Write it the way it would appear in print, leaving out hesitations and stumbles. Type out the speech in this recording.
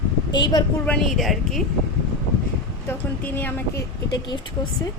এইবার কুরবানি ঈদে আর কি, তখন তিনি আমাকে এটা গিফট করছে।